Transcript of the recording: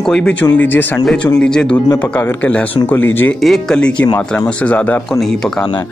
कोई भी चुन लीजिए, संडे चुन लीजिए, दूध में पका करके लहसुन को लीजिए, एक कली की मात्रा में, उससे ज़्यादा आपको नहीं पकाना है।